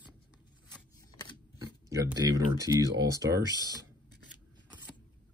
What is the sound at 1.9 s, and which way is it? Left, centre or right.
Speech, centre.